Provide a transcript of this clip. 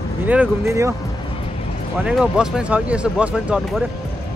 हिँडेर घुमिदिने हो भनेको। बस पनि छ कि, यसो बस पनि चढ्नु पऱ्यो।